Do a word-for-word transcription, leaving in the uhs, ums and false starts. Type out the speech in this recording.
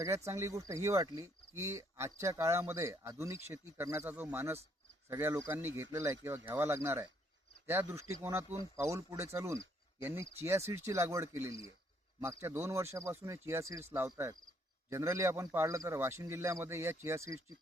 सगळ्यात चांगली गोष्ट ही वाटली की आजच्या काळामध्ये आधुनिक शेती करण्याचा जो मानस सगळ्या लोकांनी घेतलेला आहे किंवा घ्यावा लागणार आहे, त्या दृष्टिकोनातून पाऊल पुढे चालून यांनी चिया सीड्सची लागवड केलेली आहे. मागच्या दोन वर्षापासून हे चिया सीड्स लावत आहेत. जनरली आपण पाहिलं तर वाशिम जिल्ह्यामध्ये या चिया सीड्सची.